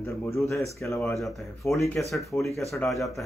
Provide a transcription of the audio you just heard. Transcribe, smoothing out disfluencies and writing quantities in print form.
अंदर मौजूद है। इसके अलावा आ जाता है folic acid. Folic acid आ जाता है।